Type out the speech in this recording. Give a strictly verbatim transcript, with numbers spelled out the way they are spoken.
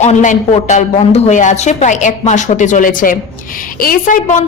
Online portal বন্ধ হয়ে আছে প্রায় এক মাস হতে চলেছে। এই সাইট বন্ধ।